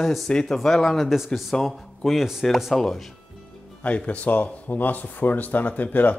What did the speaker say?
Receita, vai lá na descrição conhecer essa loja. Aí pessoal, o nosso forno está na temperatura.